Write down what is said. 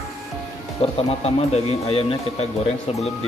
Pertama-tama daging ayamnya kita goreng sebelum.